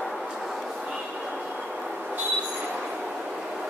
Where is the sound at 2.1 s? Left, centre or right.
Right.